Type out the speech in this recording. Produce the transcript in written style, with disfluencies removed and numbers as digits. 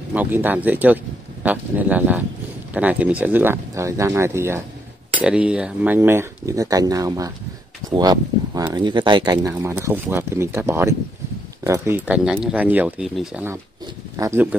Mau kín tàn dễ chơi. Đó, nên là cái này thì mình sẽ giữ lại. Thời gian này thì sẽ đi manh me những cái cành nào mà phù hợp và những cái tay cành nào mà nó không phù hợp thì mình cắt bỏ đi. Rồi khi cành nhánh ra nhiều thì mình sẽ làm áp dụng cái.